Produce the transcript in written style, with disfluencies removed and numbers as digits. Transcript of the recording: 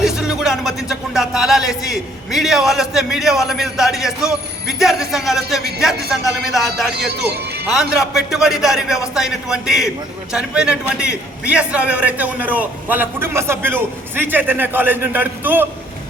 పోలీసులను కూడా అనుమతించకుండా తాళాలేసి మీడియా వాళ్ళు వస్తే మీడియా వాళ్ళ మీద దాడి చేస్తూ, విద్యార్థి సంఘాలు వస్తే విద్యార్థి సంఘాల మీద దాడి చేస్తూ, ఆంధ్ర పెట్టుబడిదారీ వ్యవస్థ అయినటువంటి చనిపోయినటువంటి బిఎస్ రావు ఎవరైతే ఉన్నారో వాళ్ళ కుటుంబ సభ్యులు శ్రీ చైతన్య కాలేజీని నడుపుతూ.